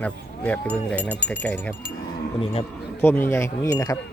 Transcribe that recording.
นะครับแวะไปเบิ่งได้นะครับใกล้ๆนะครับ วันนี้นะครับโคมใหญ่ๆก็มีนะครับ